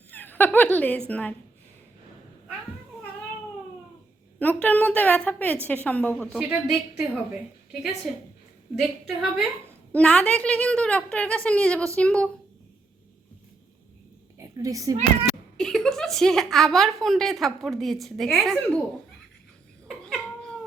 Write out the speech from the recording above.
আবার লেজ না, নখটার মধ্যে ব্যথা পেয়েছে সম্ভবত। সেটা দেখতে হবে, ঠিক আছে, দেখতে হবে। না দেখলে কিন্তু ডক্টরের কাছে নিয়ে যাবো সিম্বু। অ্যাগ্রেসিভ। সে আবার ফোনটায় থাপ্পড় দিয়েছে, দেখছে? সিম্বু।